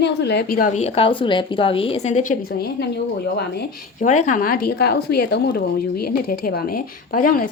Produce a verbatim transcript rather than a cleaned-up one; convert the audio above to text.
အုပ်စုလည်းပြီးသွားပြီအကာအုပ်စုလည်းပြီးသွားပြီအဆင်သင့်ဖြစ်ပြီဆိုရင်နှစ်မျိုးကိုရောပါမယ်ရောတဲ့အခါမှာဒီအကာအုပ်စုရဲ့သုံးပုံတစ်ပုံယူပြီးအနှစ်ထဲထည့်ပါမယ်ဘာကြောင့်လဲ။